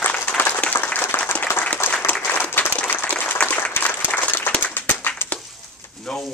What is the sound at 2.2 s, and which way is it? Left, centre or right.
Applause, left.